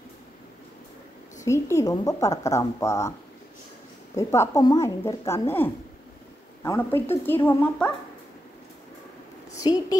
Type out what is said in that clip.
Sweetie ரொம்ப பறக்கிறான்ப்பா. போய் பார்ப்போமா எங்கே இருக்கான்னு. அவனை போய் தூக்கிடுவோமாப்பா. ஸ்வீட்டி.